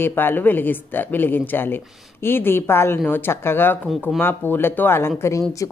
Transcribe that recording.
దీపాలు వెలిగించాలి. ఈ దీపాలను చక్కగా కుంకుమ పూలతో అలంకరించి.